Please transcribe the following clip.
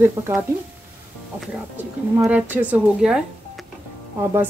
देर पकाती हूँ और फिर आपको चिकन हमारा अच्छे से हो गया है और बस।